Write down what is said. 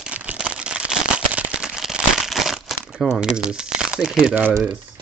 Come on, give us a sick hit out of this.